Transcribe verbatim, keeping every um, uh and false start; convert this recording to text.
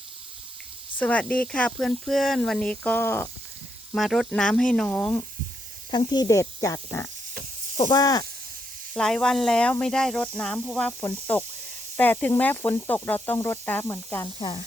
สวัสดีค่ะเพื่อนๆ วันนี้ก็ มารดน้ำให้น้อง ทั้งที่แดดจัดน่ะ เพราะว่า หลายวันแล้วไม่ได้รดน้ำเพราะว่าฝนตก แต่ถึงแม้ฝนตกเราต้องรดน้ำเหมือนกันค่ะ